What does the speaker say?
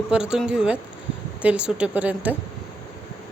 परतून घेऊयात तेल सुटेपर्यंत.